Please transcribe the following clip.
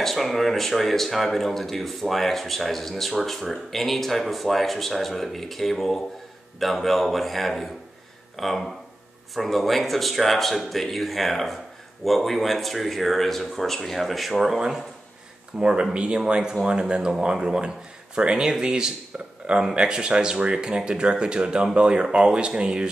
Next one we're going to show you is how I've been able to do fly exercises, and this works for any type of fly exercise, whether it be a cable, dumbbell, what have you. From the length of straps that you have, what we went through here is, of course, we have a short one, more of a medium length one, and then the longer one. For any of these exercises where you're connected directly to a dumbbell, you're always going to use